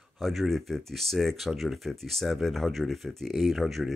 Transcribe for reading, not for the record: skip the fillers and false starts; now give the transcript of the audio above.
156, 157, 158,